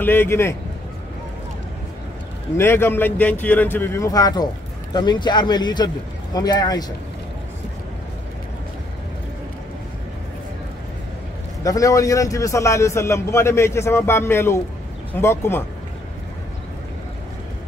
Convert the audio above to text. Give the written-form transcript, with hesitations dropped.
Léegi ne néegam lañ denc yonent bi bi mu faatoo, te mi ngi ci armeel yi tëdd, moom yaay Aïcha. Dafa ne woon yonent bi sallallahu alayhi wa sallam, bu ma demee ci sama bàmmeelu mbokk ma.